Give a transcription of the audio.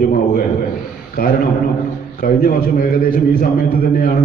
മാവുകയാണ്. കാരണം കഴിഞ്ഞ വർഷം ഏകദേശം ഈ സമയത്ത് തന്നെയാണ്.